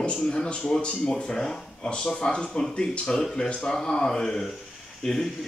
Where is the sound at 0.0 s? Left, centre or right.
Centre.